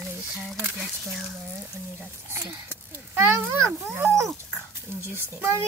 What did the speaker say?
खाएर ब्रस गर्नुभयो अनि राति इन्ज्युस।